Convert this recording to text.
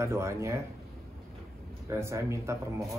Doanya dan saya minta permohonan.